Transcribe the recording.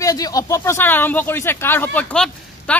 যি অপপ্ৰচাৰ আৰম্ভ কৰিছে কাৰ সপক্ষত, তাক।